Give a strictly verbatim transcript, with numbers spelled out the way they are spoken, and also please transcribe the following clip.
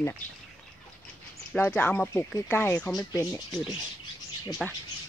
เราจะเอามาปลูกใกล้ๆเขาไม่เป็นเนี่ยดูดิ เห็นปะ